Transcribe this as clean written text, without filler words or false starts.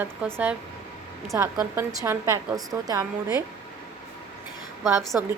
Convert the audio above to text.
कसं आहे, झाकण पण छान पॅक असतो, त्यामुळे वाफ सगळी.